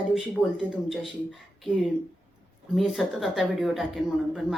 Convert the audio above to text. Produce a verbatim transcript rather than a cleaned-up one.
दिवशी बोलते तुमच्याशी की मी सतत आता व्हिडिओ टाकेन म्हणून, पण.